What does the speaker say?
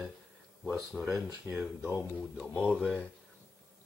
Własnoręcznie w domu, domowe.